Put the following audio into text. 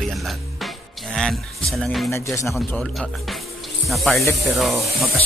Yan lahat. Yan. Isa lang yung in-adjust na control, na parlec, pero.